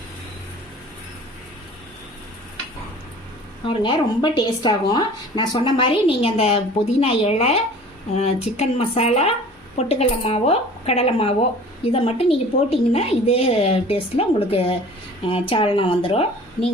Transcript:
பாருங்கள், ரொம்ப டேஸ்டாகும். நான் சொன்ன மாதிரி நீங்கள் அந்த புதினா இலை, சிக்கன் மசாலா, பொட்டுக்கடலை மாவோ கடலை மாவோ இதை மட்டும் நீங்கள் போட்டிங்கன்னா இதே டேஸ்ட்டில் உங்களுக்கு சால்னா வந்துடும். நீங்கள்.